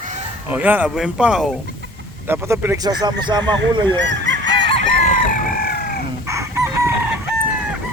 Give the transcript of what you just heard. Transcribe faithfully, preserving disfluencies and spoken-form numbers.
Oh, yan, abuhin pa, oh. Dapat ito pinagsasama-sama kulay, oh. Hmm.